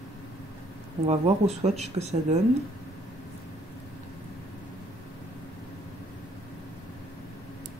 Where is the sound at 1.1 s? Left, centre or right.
Right.